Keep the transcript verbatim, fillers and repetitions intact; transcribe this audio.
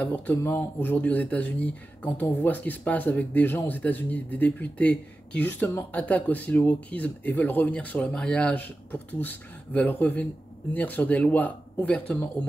L'avortement aujourd'hui aux États-Unis, quand on voit ce qui se passe avec des gens aux États-Unis, des députés qui justement attaquent aussi le wokisme et veulent revenir sur le mariage pour tous, veulent revenir sur des lois ouvertement.